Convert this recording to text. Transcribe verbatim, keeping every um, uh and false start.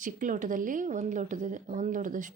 ಚಿಕ್ಕ ಲೋಟದಲ್ಲಿ ಒಂದು ಲೋಟದ ಒಂದು ಲೋಟದಷ್ಟು.